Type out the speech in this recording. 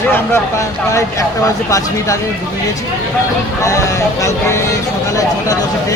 আমরা প্রায় 1টা বাজে 5 মিনিট আগে ঢুকে গেছি। কালকে সকালে 6টা 10-এ।